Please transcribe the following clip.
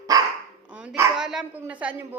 Oh, hindi ko alam kung nasaan yung